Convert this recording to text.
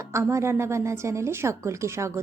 আমার রান্নাবান্না চ্যানেলে সকলকে স্বাগত।